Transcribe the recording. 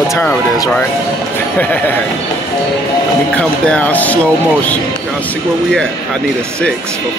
What time it is, right? Let me come down slow motion. Y'all see where we at? I need a 6 for